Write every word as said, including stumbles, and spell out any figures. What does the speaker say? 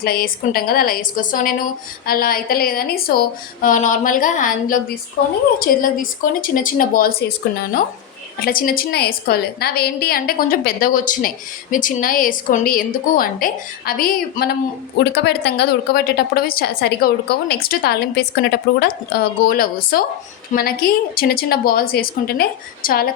ఇట్లా వేసుకుంటాం కదా, అలా వేసుకో. సో నేను అలా అయితే లేదని సో నార్మల్గా హ్యాండ్లోకి తీసుకొని, చేతిలోకి తీసుకొని చిన్న చిన్న బాల్స్ వేసుకున్నాను. అట్లా చిన్న చిన్న వేసుకోవాలి. నావేంటి అంటే కొంచెం పెద్దగా వచ్చినాయి. మీరు చిన్నగా వేసుకోండి. ఎందుకు అంటే అవి మనం ఉడకబెడతాం కదా, ఉడకబెట్టేటప్పుడు అవి సరిగ్గా ఉడకవు. నెక్స్ట్ తాలింపు వేసుకునేటప్పుడు కూడా గోలవు. సో మనకి చిన్న చిన్న బాల్స్ వేసుకుంటేనే చాలా.